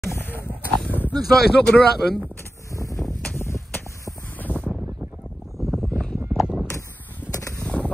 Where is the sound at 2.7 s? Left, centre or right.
Left.